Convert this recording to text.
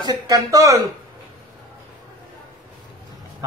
Pancit Canton.